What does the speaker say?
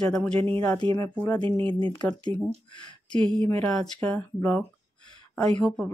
ज़्यादा मुझे नींद आती है, मैं पूरा दिन नींद नींद करती हूँ। तो यही है मेरा आज का blog. I hope.